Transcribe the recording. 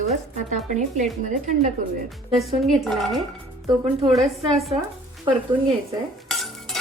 आता आपण हे प्लेटमध्ये थंड करूयात. लसूण घेतलेला आहे, तो पण थोडंसं असं परतून घ्यायचं आहे.